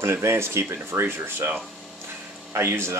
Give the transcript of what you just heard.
In advance, keep it in the freezer. So I use it.